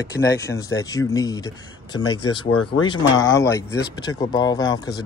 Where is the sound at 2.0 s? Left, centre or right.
Left.